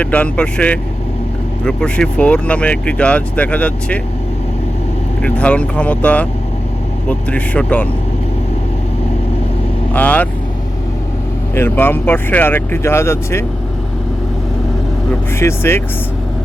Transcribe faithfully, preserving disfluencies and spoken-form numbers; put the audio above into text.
ডান পাশে রূপসী ফোর নামে একটি জাহাজ দেখা যাচ্ছে। এটির ধারণ ক্ষমতা বত্রিশশো টন। আর এর বাম পাশে আরেকটি জাহাজ আছে, রূপসী সিক্স।